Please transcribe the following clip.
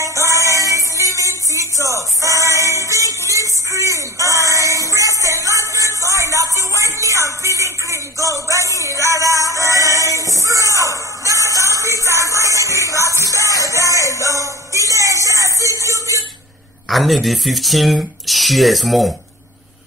Slimming TikTok. Pink lips cream. Breast enlargement oil àti whitening and peeling cream gan ò gbẹ́yìn rárá. Scrub, North Africa, whitening àti bẹ́ẹ̀ bẹ́ẹ̀ lọ. Ilé-iṣẹ́ CQB. I need the 15 shares more.